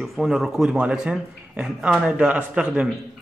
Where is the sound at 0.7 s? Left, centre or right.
Centre.